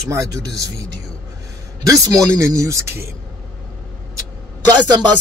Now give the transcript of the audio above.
I do this video. This morning, the news came. Christ Embassy.